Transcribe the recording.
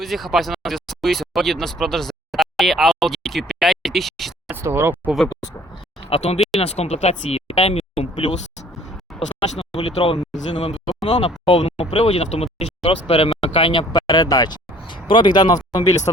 Друзі, хапайся на зв'язку. І сьогодні до нас продаж залітає Audi Q5 2016 року випуску. Автомобіль у нас в комплектації Premium Plus, оснащено 2-літровим бензиновим двигуном на повному приводі, на автоматичній коробці перемикання передач. Пробіг даного автомобіля.